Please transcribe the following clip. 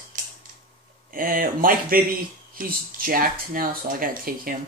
Mike Bibby, he's jacked now, so I gotta take him.